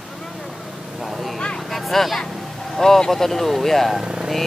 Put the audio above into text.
Nah. Oh, foto dulu ya. Ini.